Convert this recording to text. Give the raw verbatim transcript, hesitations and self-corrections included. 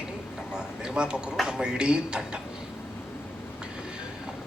ನಮ್ಮ ನಿರ್ಮಾಪಕರು, ನಮ್ಮ ಇಡೀ ತಂಡ.